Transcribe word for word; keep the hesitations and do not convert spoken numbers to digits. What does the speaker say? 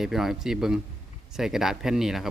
พี่น้อง FC เบิ่งใส่กระดาษแผ่นนี้แหละครับ